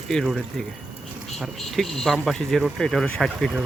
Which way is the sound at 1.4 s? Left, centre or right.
Centre.